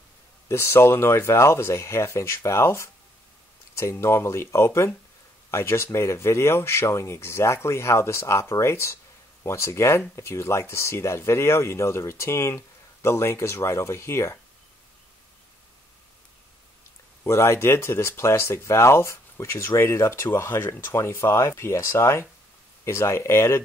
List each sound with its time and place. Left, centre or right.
0.5 s speech: left
17.2 s speech: left